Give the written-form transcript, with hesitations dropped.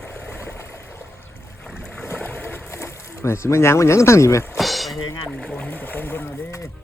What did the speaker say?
แม่สิมาหยังมาหยังทางนี้แม่ ไปเฮ็ดงานบ่เห็นเจ้าของโดนแล้วเด้